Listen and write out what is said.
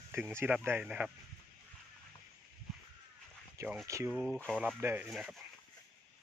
ถึงสิรับได้นะครับ จองคิวเขารับได้นะครับ